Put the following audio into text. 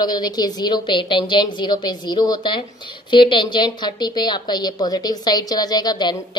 तो देखिए 0 पे टेंजेंट 0 पे 0 होता है, फिर टेंजेंट 30 पे आपका ये पॉजिटिव साइड चला जाएगा, then.